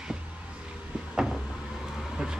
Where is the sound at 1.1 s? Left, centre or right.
Right.